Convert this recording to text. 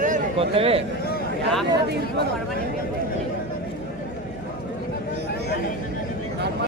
కొత్తవే.